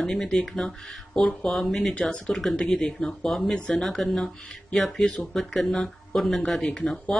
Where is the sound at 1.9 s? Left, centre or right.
Centre.